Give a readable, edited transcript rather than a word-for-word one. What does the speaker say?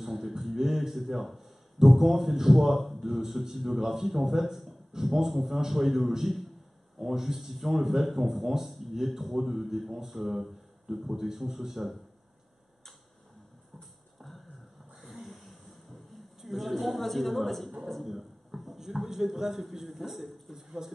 Santé privée, etc. Donc quand on fait le choix de ce type de graphique, en fait, je pense qu'on fait un choix idéologique en justifiant le fait qu'en France, il y ait trop de dépenses de protection sociale. Tu veux répondre? Vas-y, non, vas-y. Je vais être bref et puis je vais te laisser. Parce que